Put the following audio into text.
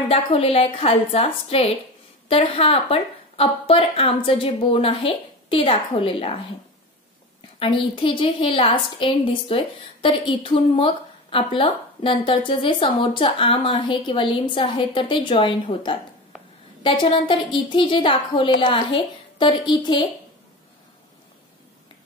दाखवलेला आहे खालचा स्ट्रेट, तर हा आपण अप्पर आर्मचं जे बोन आहे ते दाखवलेलं आहे. आणि इथे जे हे लास्ट एंड दिसतोय, तर इथून मग आपलं नंतरचं जे समोरचं आर्म आहे किंवा लिम्स आहेत, तर ते जॉईंट होतात. त्याच्यानंतर इथे जे दाखवलेलं आहे, तर इथे.